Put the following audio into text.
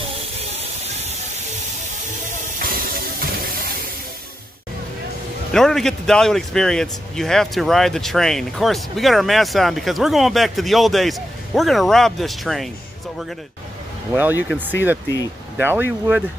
In order to get the Dollywood experience, you have to ride the train. Of course, we got our masks on because we're going back to the old days. We're going to rob this train. That's what we're going to do. Well, you can see that the Dollywood